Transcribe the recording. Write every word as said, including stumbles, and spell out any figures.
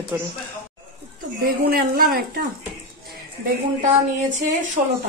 তো বেগুন আনলাম একটা, বেগুনটা নিয়েছে ষোলো টাকা।